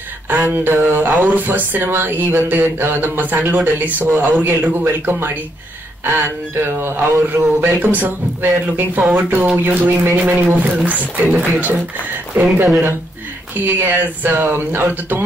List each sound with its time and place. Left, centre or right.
0.3 s speech: right
11.2 s speech: centre
13.7 s speech: right